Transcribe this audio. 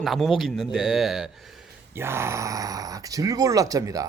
나무목이 있는데, 야, 즐골락자입니다.